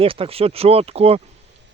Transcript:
Них так все чітко.